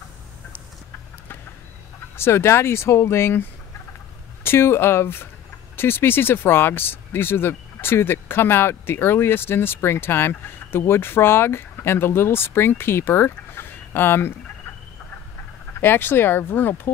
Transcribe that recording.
So Dottie's holding two species of frogs. These are the two that come out the earliest in the springtime, the wood frog and the little spring peeper. Actually, our vernal pool